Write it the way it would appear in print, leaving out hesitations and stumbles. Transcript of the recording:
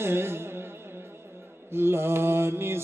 ಲಾಲಿಸು.